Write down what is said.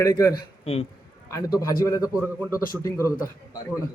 खेडेकर आणि तो भाजीवाल्याचा पोरगा कोणता होता, शूटिंग करत होता पूर्ण.